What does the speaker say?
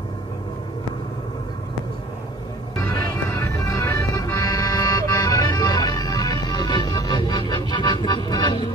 (no speech)